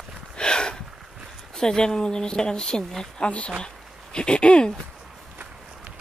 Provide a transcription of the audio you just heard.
Så det med moderniserade kinder. Ja, det sa jag.